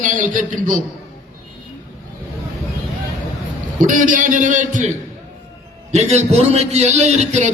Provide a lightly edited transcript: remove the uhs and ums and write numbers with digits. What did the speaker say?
நாங்கள் கேட்கின்றோம். உடனடியாக நிறைவேற்று. எங்கள் பொறுமைக்கு எல்லை இருக்கிறது.